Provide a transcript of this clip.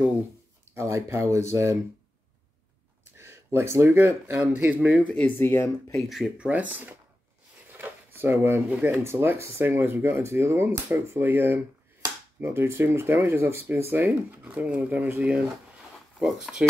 Cool Allied Powers Lex Luger, and his move is the Patriot Press. So we'll get into Lex the same way as we got into the other ones. Hopefully not do too much damage, as I've been saying. I don't want to damage the box too.